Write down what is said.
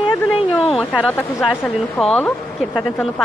Medo nenhum. A Carol tá com o Jarson ali no colo, que ele tá tentando parar.